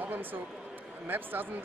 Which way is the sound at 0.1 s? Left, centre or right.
Right.